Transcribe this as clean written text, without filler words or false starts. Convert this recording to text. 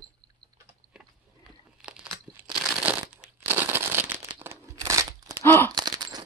Oh!